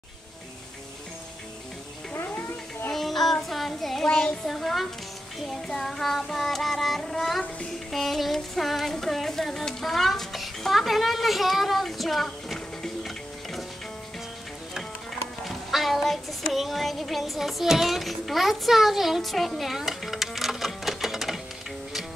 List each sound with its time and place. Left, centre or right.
2.1 s music: left
2.9 s child singing: centre
7.9 s a sound: centre
15.4 s music: centre